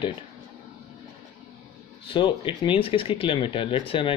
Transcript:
So it means कि इसकी एक लिमिट है। Let's say मैं